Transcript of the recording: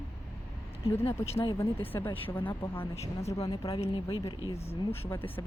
Людина починає винити себе, що вона погана, що вона зробила неправильний вибір, і змушувати себе.